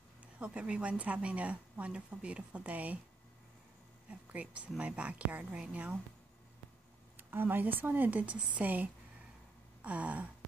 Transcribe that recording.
Hope everyone's having a wonderful, beautiful day. I have grapes in my backyard right now. I just wanted to just say